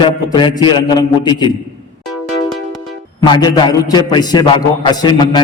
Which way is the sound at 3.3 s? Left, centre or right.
Centre.